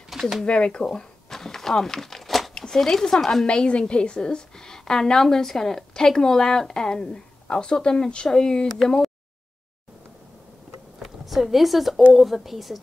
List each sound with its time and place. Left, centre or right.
0.1 s a sound: centre
0.5 s speech: left
0.9 s a sound: centre
2.5 s speech: centre
3.6 s a woman's voice: left
11.0 s speech: centre